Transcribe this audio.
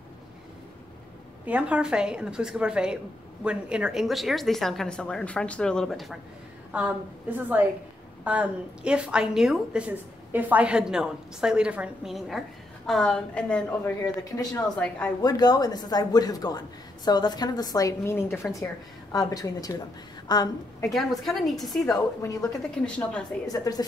The imparfait and the plus-que-parfait, when in our English ears, they sound kind of similar. In French, they're a little bit different. This is like, if I knew, this is if I had known. Slightly different meaning there. And then over here, the conditional is like, I would go, and this is I would have gone. So that's kind of the slight meaning difference here between the two of them. Again, what's kind of neat to see, though, when you look at the conditional passé, is that there's a